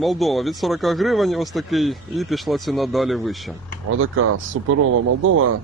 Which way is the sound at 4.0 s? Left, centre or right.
Right.